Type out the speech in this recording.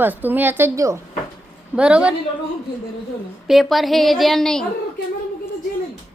વસ્તુ મેચ જ જો, બરોબર? જેની લોલો હું ફીલ દેલો જો ને. પેપર હે એ ધ્યાન નહીં. અરે, કેમેરા મૂકી દે જેની.